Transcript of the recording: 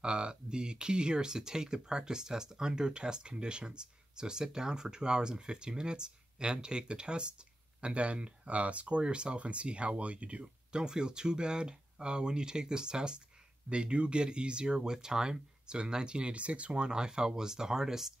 The key here is to take the practice test under test conditions. So sit down for 2 hours and 50 minutes and take the test, and then score yourself and see how well you do. Don't feel too bad when you take this test. They do get easier with time. So the 1986 one I felt was the hardest.